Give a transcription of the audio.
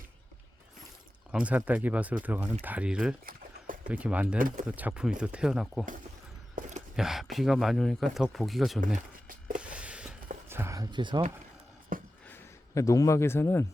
왕산딸기밭으로 들어가는 다리를 이렇게 만든 또 작품이 또 태어났고, 야, 비가 많이 오니까 더 보기가 좋네요. 자, 이렇게 해서 농막에서는.